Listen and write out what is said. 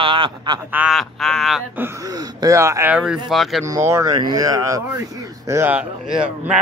Yeah, every fucking morning. Yeah. Yeah.